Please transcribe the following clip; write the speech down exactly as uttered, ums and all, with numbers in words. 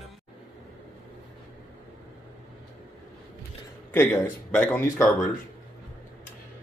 Okay guys, back on these carburetors.